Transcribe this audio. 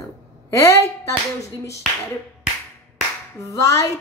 Eita, Deus de mistério. Vai.